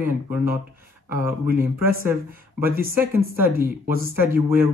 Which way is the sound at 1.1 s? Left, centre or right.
Centre.